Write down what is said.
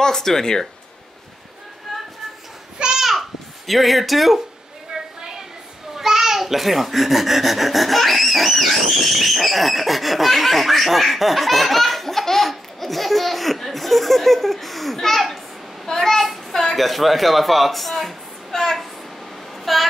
Fox doing here? You're here too? We were playing this morning. Let me on. Fox, Fox. Got my fox. Fox, fox, fox.